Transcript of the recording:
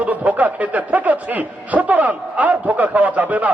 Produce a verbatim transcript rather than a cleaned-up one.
ধোকা খেতে থেকেছি, সুতরাং আর ধোকা খাওয়া যাবে না।